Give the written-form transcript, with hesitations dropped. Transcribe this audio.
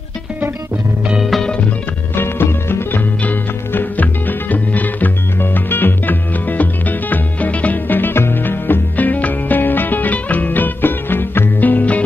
(no speech)